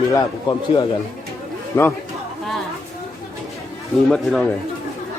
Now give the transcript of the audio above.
มีลาภความเชื่อกัน เนาะ ค่ะ มีหมดพี่น้องเลย